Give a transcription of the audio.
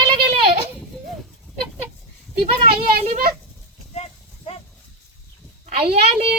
गेले. ती बघ, आई आली बघ, आई आली.